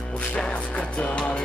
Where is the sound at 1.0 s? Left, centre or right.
Left.